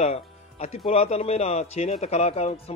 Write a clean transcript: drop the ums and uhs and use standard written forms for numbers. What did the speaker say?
అతి పురాతనమైన చేనేత కళాకారులకు.